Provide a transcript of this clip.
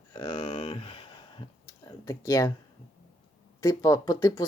Таке, типу, по типу.